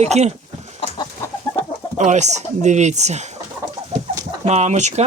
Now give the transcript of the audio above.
Ось, дивіться. Мамочка.